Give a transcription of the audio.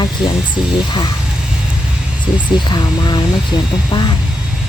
เขียนสีค่ะ ซื้อสีขาวมาแล้วมาเขียนตรงป้าย